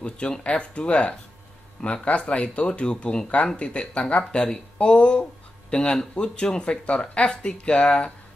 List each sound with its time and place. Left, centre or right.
0.0 s speech: centre